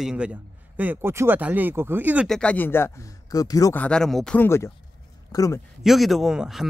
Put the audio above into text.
거죠. 그러니까 고추가 달려 있고 그 익을 때까지 이제 그 비료 가다를 못 푸는 거죠. 그러면 여기도 보면 한